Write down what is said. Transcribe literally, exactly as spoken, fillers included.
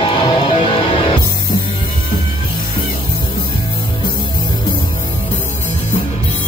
(no speech)